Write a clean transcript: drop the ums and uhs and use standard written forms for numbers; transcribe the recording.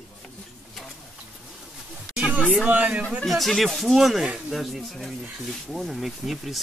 С вами. И телефоны, даже если мы видим телефоны, мы их не.